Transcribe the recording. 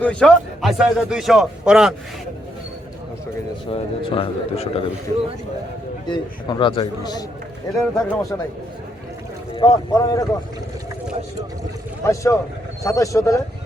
200 আর 6200 পরান। 6200 টাকা বিক্রি হলো। এখন রাজা ইলিশ। এটা থাক, সমস্যা নাই। পরান এটা কর 500 2700 তাহলে।